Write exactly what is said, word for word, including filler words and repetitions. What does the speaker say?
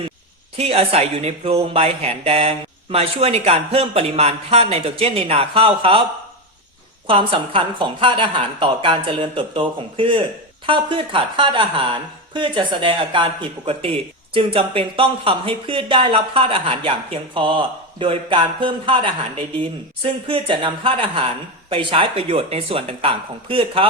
ที่อาศัยอยู่ในโพรงใบแหนแดง มาช่วยในการเพิ่มปริมาณธาตุไนโตรเจนในนาข้าวครับ ความสำคัญของธาตุอาหารต่อการเจริญเติบโตของพืช ถ้าพืชขาดธาตุอาหาร พืชจะแสดงอาการผิดปกติ จึงจำเป็นต้องทำให้พืชได้รับธาตุอาหารอย่างเพียงพอ โดยการเพิ่มธาตุอาหารในดิน ซึ่งพืชจะนำธาตุอาหารไปใช้ประโยชน์ในส่วนต่างๆ ของพืชครับ